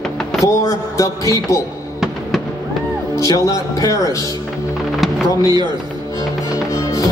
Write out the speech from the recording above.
For the people shall not perish from the earth.